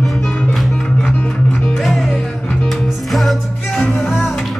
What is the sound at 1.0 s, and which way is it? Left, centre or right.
Music, left.